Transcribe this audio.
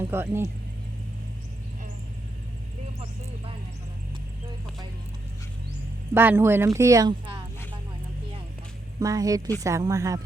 เกาะนี่ ลืมพอซื้อบ้านไหนก่อนนะเลยเข้าไปนี่ บ้านห้วยน้ำเที่ยง ค่ะมาบ้านหอยน้ำเที่ยงค่ะ มาเฮ็ดพี่สางมาหา